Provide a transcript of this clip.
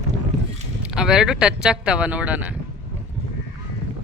ಅವೆರಡು ಟಚ್ ಆಗ್ತಾವ ನೋಡೋಣ.